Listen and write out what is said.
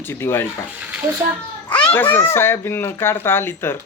दिवाळी पण कसं सोयाबीन काढता आली तर.